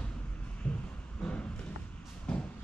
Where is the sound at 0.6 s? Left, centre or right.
Left.